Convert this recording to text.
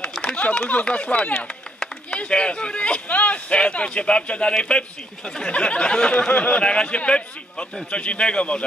Krzysia, dużo zasłaniasz. Teraz będzie babcia dalej Pepsi. Na razie Pepsi, potem coś innego może.